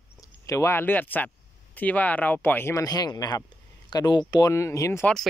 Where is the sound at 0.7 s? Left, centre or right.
Left.